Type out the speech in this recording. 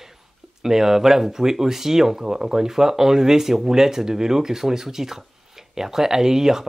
Mais voilà, vous pouvez aussi, encore une fois, enlever ces roulettes de vélo que sont les sous-titres. Et après, aller lire.